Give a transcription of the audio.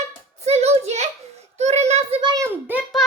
Tacy ludzie, które nazywają.